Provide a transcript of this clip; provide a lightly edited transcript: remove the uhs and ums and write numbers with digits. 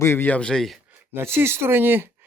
Бив я вже й на цій стороні.